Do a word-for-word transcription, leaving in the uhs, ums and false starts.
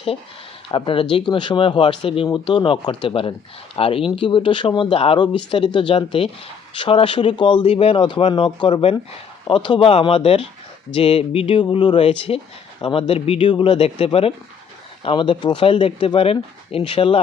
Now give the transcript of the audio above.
আপনারা যে কোনো সময় হোয়াটসঅ্যাপ ইমোতেও নক করতে পারেন। আর ইনকিউবেটর সম্বন্ধে আরও বিস্তারিত জানতে সরাসরি কল দিবেন অথবা নক করবেন, অথবা আমাদের যে ভিডিওগুলো রয়েছে আমাদের ভিডিওগুলো দেখতে পারেন, আমাদের প্রোফাইল দেখতে পারেন ইনশাল্লাহ।